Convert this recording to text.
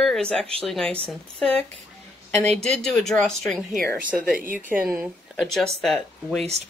Is actually nice and thick, and they did do a drawstring here so that you can adjust that waist.